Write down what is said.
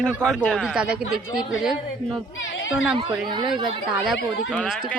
পর বৌদি দাদাকে দেখতেই পেলে প্রণাম করে নিল। এবার দাদা বৌদিকে মিষ্টি।